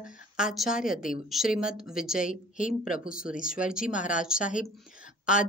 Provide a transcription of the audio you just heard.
આચાર્ય દેવ શ્રીમદ વિજય હેમપ્રભુ સુરીશ્વરજી મહારાજ સાહેબ.